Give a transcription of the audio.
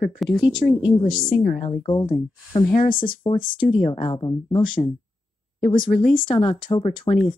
Produced featuring English singer Ellie Goulding, from Harris's fourth studio album, Motion. It was released on October 20,